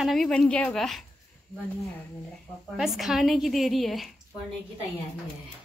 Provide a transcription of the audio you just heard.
खाना भी बन गया होगा, बस खाने की देरी है, पढ़ने की तैयारी है।